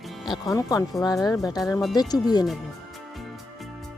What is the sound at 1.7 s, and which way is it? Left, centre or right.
Speech, centre.